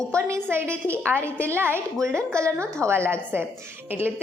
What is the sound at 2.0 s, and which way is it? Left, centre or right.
A woman's voice, right.